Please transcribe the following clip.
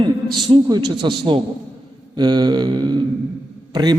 Слухаючи це слово,